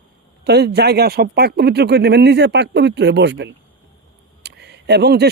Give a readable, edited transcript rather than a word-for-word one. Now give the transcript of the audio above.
তাই জায়গা সব পাক পবিত্র করে নেবেন, নিজে পাক পবিত্র হয়ে বসবেন। এবং যে